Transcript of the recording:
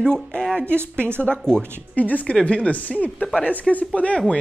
É a dispensa da corte. E descrevendo assim, até parece que esse poder é ruim,